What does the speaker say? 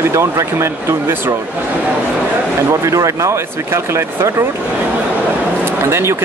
We don't recommend doing this road. And what we do right now is we calculate the third route, and then you can